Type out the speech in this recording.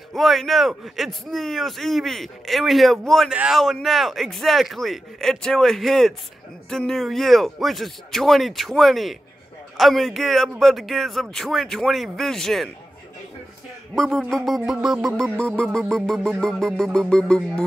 Right now, it's New Year's Eve, and we have 1 hour now, exactly, until it hits the new year, which is 2020. I'm about to get some 2020 vision.